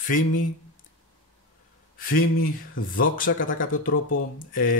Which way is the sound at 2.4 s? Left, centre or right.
Left.